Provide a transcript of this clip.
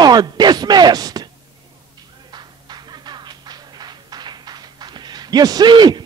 Are dismissed. You see,